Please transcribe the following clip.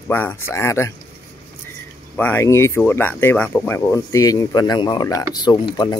បាទស្អាតណាបាទងាយស្រួលដាក់ទេបាទពុកម៉ែបងប្អូនទាញប៉ុណ្ណឹងមកដាក់ស៊ុំប៉ុណ្ណឹង។